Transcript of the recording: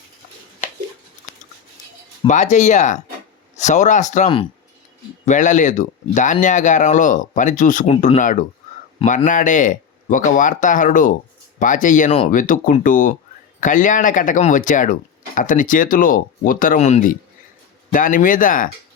బాచయ్య సౌరాష్ట్రం వెళ్ళలేదు. ధాన్యాగారంలో పని చూసుకుంటున్నాడు. మర్నాడే ఒక వార్తాహరుడు బాచయ్యను వెతుక్కుంటూ కళ్యాణ కటకం వచ్చాడు. అతని చేతిలో ఉత్తరం ఉంది. దాని మీద